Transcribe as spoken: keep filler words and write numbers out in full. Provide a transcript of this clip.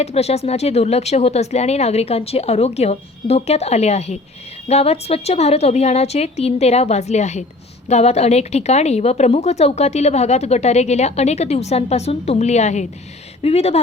प्रशासनाचे दुर्लक्ष होत असल्याने नागरिकांचे आरोग्य धोक्यात आले आहे. गावात स्वच्छ भारत अभियानाचे तीन तेरा वाजले आहेत. गावात अनेक ठिकाणी व प्रमुख चौकातील भागात गटारे गेल्या अनेक दिवसांपासून तुंबली आहेत. विविध.